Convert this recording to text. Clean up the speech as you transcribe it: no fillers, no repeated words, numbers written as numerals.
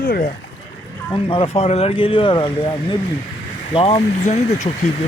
Ya. Onlara fareler geliyor herhalde yani ne bileyim. Lağım düzeni de çok iyi.